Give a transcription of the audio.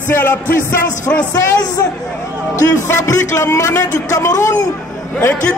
C'est à la puissance française qui fabrique la monnaie du Cameroun et qui